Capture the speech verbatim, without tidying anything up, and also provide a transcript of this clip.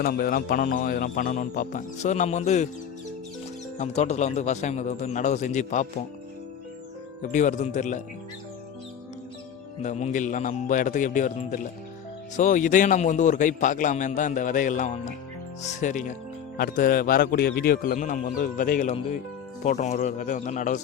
நம்ம இதெல்லாம் பண்ணணும், இதெல்லாம் பண்ணணும்னு பார்ப்பேன். ஸோ நம்ம வந்து நம்ம தோட்டத்தில் வந்து ஃபஸ்ட் டைம் இதை வந்து நடவு செஞ்சு பார்ப்போம், எப்படி வருதுன்னு தெரில. இந்த மூங்கில்லாம் நம்ம இடத்துக்கு எப்படி வருதுன்னு தெரில. ஸோ இதையும் நம்ம வந்து ஒரு கை பார்க்கலாமேன்னு தான் இந்த விதைகள்லாம் வாங்கினேன். சரிங்க, அடுத்து வரக்கூடிய வீடியோக்கள் வந்து நம்ம வந்து விதைகள் வந்து போடுறோம். ஒரு ஒரு விதை வந்து நடவு.